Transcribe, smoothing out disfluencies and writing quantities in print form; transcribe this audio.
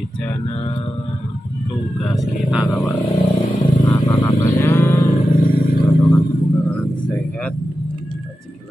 Channel Tugas Kita kawan. Apa kabarnya? Doakan semoga kalian sehat, rezeki.